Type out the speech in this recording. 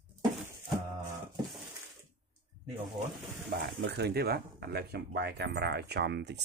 នេះបងប្អូនបាទមើលឃើញទេបាទឥឡូវខ្ញុំបែរកាមេរ៉ាឲ្យចំតិច។